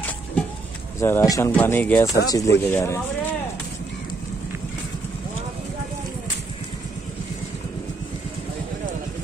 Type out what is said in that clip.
अच्छा, राशन पानी गैस हर चीज़ लेके जा रहे हैं।